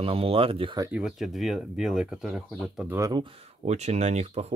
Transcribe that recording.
На мулардиха. И вот те две белые, которые ходят по двору, очень на них похожи.